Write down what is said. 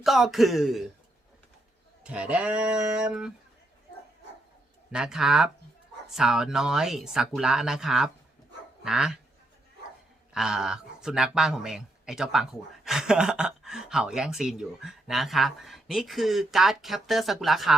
ก็คือ แถแดม นะครับ สาวน้อยซากุระนะครับ นะ สุนัขบ้านผมเอง ไอ้เจ้าปังคู เห่าแย่งซีนอยู่นะครับ นี่คือการ์ดแคปเตอร์ซากุระคา